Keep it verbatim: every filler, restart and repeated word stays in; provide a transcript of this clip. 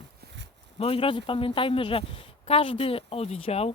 Moi drodzy, pamiętajmy, że każdy oddział